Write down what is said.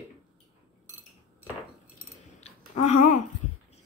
Aha.